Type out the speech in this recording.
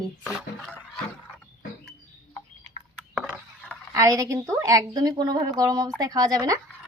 নিচ্ছি। আর এটা কিন্তু একদমই কোনোভাবে গরম অবস্থায় খাওয়া যাবে না।